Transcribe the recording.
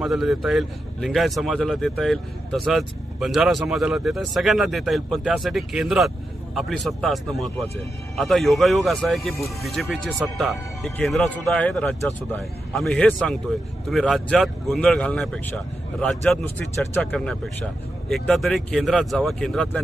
समाजाला देता येईल, लिंगायत समाजाला देता येईल, तसंच बंजारा समाजाला देता येईल, सगळ्यांना देता येईल. पण त्यासाठी केंद्रात आपली सत्ता असणं महत्वाचं आहे. आता योगायोग असा आहे की बीजेपीची सत्ता ही केंद्रात सुद्धा आहे, राज्यात सुद्धा आहे. आम्ही हेच सांगतोय, तुम्ही राज्यात गोंधळ घालण्यापेक्षा, राज्यात नुसती चर्चा करण्यापेक्षा एकदा तरी केंद्रात जावा, केंद्रातल्या.